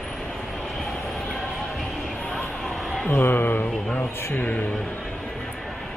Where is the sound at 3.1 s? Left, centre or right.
Left.